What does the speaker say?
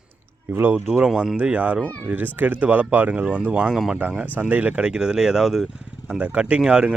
இவ்வளவு தூரம் வந்து யாரும் ரிஸ்க் எடுத்து வளர்ப்பாடுங்கள் வந்து வாங்க மாட்டாங்க. சந்தையில் கிடைக்கிறதுல ஏதாவது அந்த கட்டிங் ஆடுங்க.